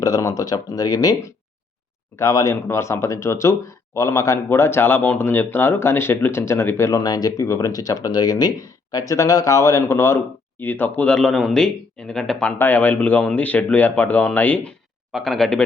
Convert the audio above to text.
Brother మనతో చెప్పడం జరిగింది. కావాలి అనుకున్న వారు సంప్రదించవచ్చు. కోళ్ళ మకానికి కూడా చాలా బాగుంటుందని చెప్తున్నారు. కానీ షెడ్లు చిన్న చిన్న రిపేర్లు ఉన్నాయని చెప్పి వివరించి చెప్పడం జరిగింది. ఖచ్చితంగా కావాలి అనుకున్న వారు ఇది తక్కువ ధరలోనే ఉంది. ఎందుకంటే పంట అవైలబుల్గా ఉంది, షెడ్లు ఏర్పాటుగా ఉన్నాయి, పక్కన గడ్డి.